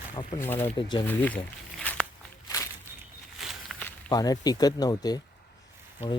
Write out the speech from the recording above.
आपण मला वाटतं जंगलीच आहे. पाण्यात टिकत नव्हते म्हणून.